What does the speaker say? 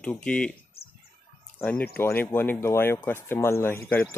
की अन्य टॉनिक वॉनिक दवाइयों का इस्तेमाल नहीं करता।